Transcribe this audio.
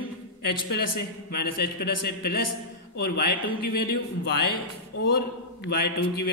H plus है, minus H plus है, plus और y2 की वैल्यू y और y2 की।